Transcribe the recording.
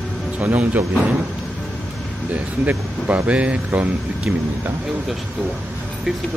전형적인 순댓국밥의 그런 느낌입니다. 새우젓이 또 필수적.